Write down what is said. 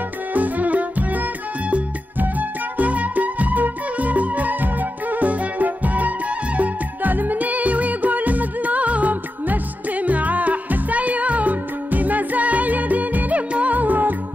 ظلمني ويقول مظلوم، ما شت معاه حتى يوم، ديما زايدني الهموم.